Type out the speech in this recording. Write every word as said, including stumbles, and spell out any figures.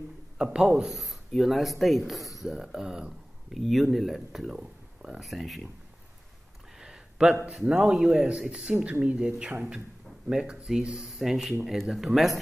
Oppose United States uh, unilateral uh, sanction. But now U S, it seems to me they're trying to make this sanction as a domestic.